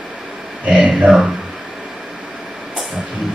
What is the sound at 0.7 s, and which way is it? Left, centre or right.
Speech, right.